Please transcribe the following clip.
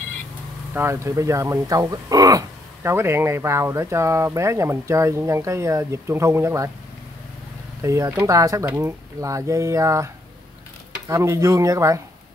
Rồi thì bây giờ mình câu cái đèn này vào để cho bé nhà mình chơi nhân cái dịp trung thu nha các bạn. Thì chúng ta xác định là dây âm dây dương nha các bạn.